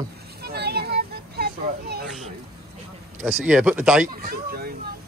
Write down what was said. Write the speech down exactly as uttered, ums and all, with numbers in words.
Can I have a Peppa Pig? That's it, yeah, put the date.